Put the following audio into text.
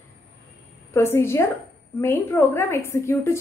Procedure main program execute.